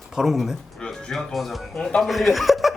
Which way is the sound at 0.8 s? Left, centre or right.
Centre.